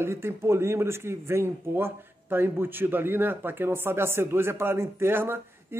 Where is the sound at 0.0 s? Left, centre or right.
Right.